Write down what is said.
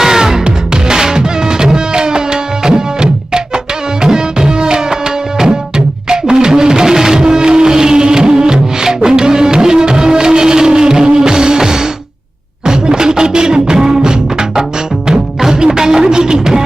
కౌపించిలికే పెరుగంత కౌపింతల్లో నీకిస్తా.